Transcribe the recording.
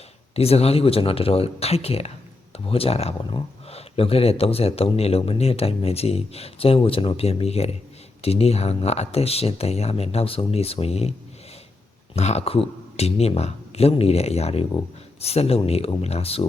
ဒီစကားလေးကိုကျွန်တော်တော်တော်ခိုက်ခဲ့တာသဘောကျတာပေါ့နော်။လွန်ခဲ့တဲ့33နှစ်လုံးမနေ့တိုင်းမှန်ကြည့်ကျန်းကိုကျွန်တော်ပြန်မေးခဲ့တယ်။ဒီနေ့ဟာငါအသက်ရှင်သန်ရမယ့်နောက်ဆုံးနေ့ဆိုရင်ငါအခုဒီနေ့မှာလုပ်နေတဲ့အရာတွေကိုဆက်လုပ်နေဦးမလားဆို။